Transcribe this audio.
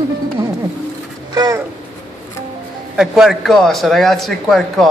È qualcosa, ragazzi, è qualcosa.